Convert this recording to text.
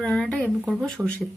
রান্নাটাই আমি করব সর্ষের।